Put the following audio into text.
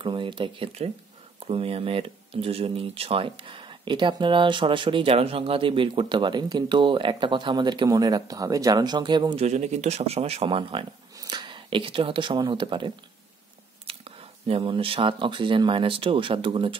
ক্রোমিয়ামের ক্ষেত্রে ক্রোমিয়ামের যোজনী 6। এটা আপনারা সরাসরি জারণ সংখ্যা দিয়ে বের করতে পারেন, কিন্তু একটা কথা আমাদেরকে মনে রাখতে হবে, জারণ সংখ্যা এবং যোজনী কিন্তু সবসময় সমান হয় না। এক্ষেত্রে হয়তো সমান হতে পারে, যেমন 7 অক্সিজেন -2, 7 দুগুণে